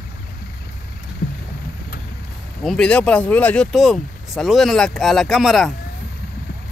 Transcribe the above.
Un video para subirlo a YouTube. Saluden a la cámara.